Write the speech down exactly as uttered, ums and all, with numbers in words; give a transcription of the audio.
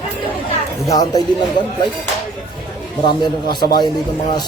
Nag-aantay din ng gun flight. Marami anong kasabayan dito mga.